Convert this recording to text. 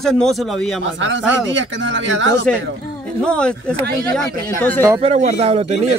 No se lo había malgastado. Pasaron 6 días que no se lo había dado, pero... No, eso fue un día antes. Entonces, no, pero guardado lo tenía.